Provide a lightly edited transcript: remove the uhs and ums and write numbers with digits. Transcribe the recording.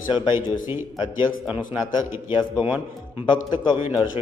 વિશાલભાઈ જોશી, અધ્યક્ષ, અનુસ્નાતક ઇતિહાસ ભવન, ભક્ત કવિ નરસિંહ.